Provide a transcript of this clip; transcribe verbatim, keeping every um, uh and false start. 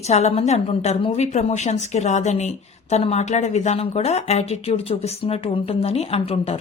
చాలా మంది అంటుంటారు. మూవీ ప్రమోషన్స్ కి రాదని, తను మాట్లాడే విధానం కూడా యాటిట్యూడ్ చూపిస్తున్నట్టు ఉంటుందని అంటుంటారు.